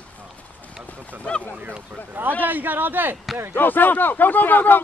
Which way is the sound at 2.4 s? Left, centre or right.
Right.